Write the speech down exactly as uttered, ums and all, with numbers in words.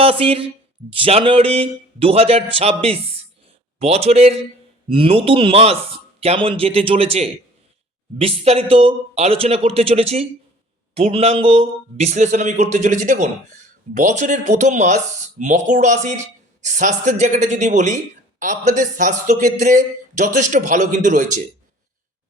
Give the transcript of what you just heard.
রাশির জানুয়ারি দু হাজার ছাব্বিশ বছরের নতুন মাস কেমন যেতে চলেছে বিস্তারিত আলোচনা করতে চলেছি, পূর্ণাঙ্গ বিশ্লেষণ আমি করতে চলেছি। দেখুন, বছরের প্রথম মাস মকর রাশির স্বাস্থ্যের জায়গাটা যদি বলি, আপনাদের স্বাস্থ্যক্ষেত্রে যথেষ্ট ভালো কিন্তু রয়েছে।